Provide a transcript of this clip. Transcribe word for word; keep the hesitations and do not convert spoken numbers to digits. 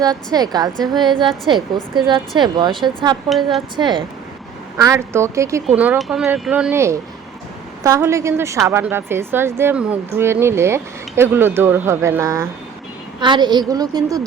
যাচ্ছে, কালচে হয়ে যাচ্ছে, কুঁচকে যাচ্ছে, বয়সের ছাপ পড়ে যাচ্ছে, আর ত্বকে কি কোনো রকমের গ্লো নেই, তাহলে কিন্তু সাবান বা ফেস ওয়াশ দিয়ে মুখ ধুয়ে নিলে এগুলো দূর হবে না। আর এগুলো কিন্তু।